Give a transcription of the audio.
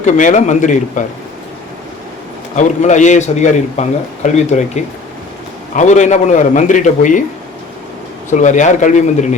மேலே மந்திரி இருப்பார். அவருக்கு மேலே ஐஏஎஸ் அதிகாரி இருப்பாங்க கல்வித்துறைக்கு. அவர் என்ன பண்ணுவார்? மந்திரிகிட்ட போய் சொல்லுவார். யார் கல்வி மந்திரி?